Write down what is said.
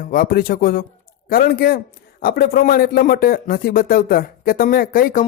વાપરી શકો છો. કારણ કે આપણે પ્રમાણ એટલા માટે નથી બતાવતા કે તમે કઈ